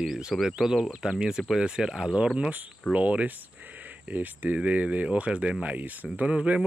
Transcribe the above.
Sobre todo también se puede hacer adornos, flores, de hojas de maíz. Entonces nos vemos.